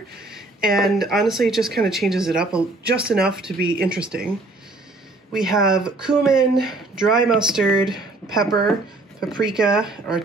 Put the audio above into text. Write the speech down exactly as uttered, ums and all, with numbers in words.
And honestly, it just kind of changes it up just enough to be interesting. We have cumin, dry mustard, pepper, paprika, our